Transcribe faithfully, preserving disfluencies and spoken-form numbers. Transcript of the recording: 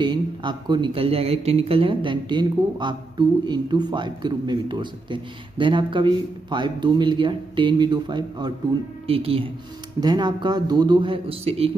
Ten आपको निकल जाएगा, एक टेन निकल जाएगा। Then ten को आप two into five के रूप में भी तोड़ सकते हैं। Then आपका भी फाइव दो मिल गया, टेन भी दो फाइव और टू एक ही है। Then आपका दो दो है, उससे एक।